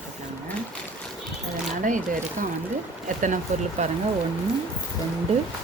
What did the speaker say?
இருக்காங்க. அதனால் இது வரைக்கும் வந்து எத்தனை பொருள் பாருங்கள். 1, 2.